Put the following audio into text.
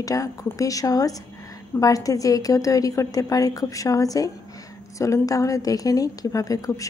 খুবই সহজ, বাড়িতে যে কেউ তৈরি করতে পারে খুব সহজেই। চলুন তাহলে দেখে নিই কীভাবে খুব